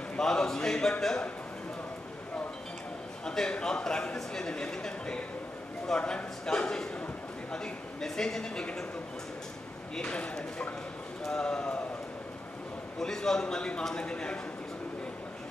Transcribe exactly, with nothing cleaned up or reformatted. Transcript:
బాగా వస్తాయి, బట్ అంటే ఆ ప్రాక్టీస్ లేదండి. ఎందుకంటే ఇప్పుడు అట్లాంటిది స్టార్ట్ చేసినాం అనుకోండి, అది మెసేజ్ అనేది నెగిటివ్గా పోతుంది. ఏంటనేదంటే పోలీస్ వాళ్ళు మళ్ళీ మా మీదనే యాక్షన్ తీసుకుంటే.